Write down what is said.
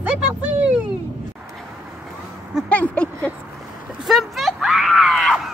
C'est parti! Filme vite!